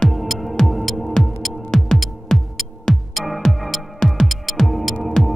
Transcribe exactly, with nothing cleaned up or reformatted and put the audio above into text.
(no speech)